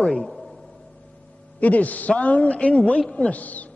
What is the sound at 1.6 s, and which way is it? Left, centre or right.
A man's voice, left.